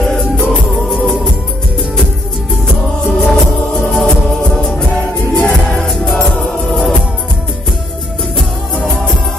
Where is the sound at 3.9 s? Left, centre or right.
Centre.